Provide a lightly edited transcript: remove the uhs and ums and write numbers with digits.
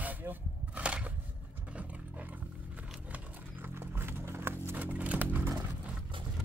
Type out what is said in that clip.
بیو.